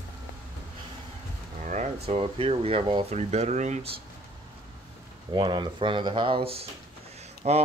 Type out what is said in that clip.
All right, so up here we have all three bedrooms. One on the front of the house.